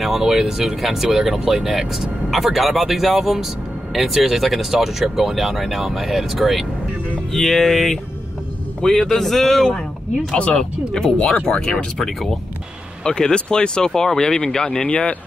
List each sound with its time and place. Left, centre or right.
0.2 s speech: centre
10.3 s speech: centre
10.9 s speech: centre; by 15.1 s left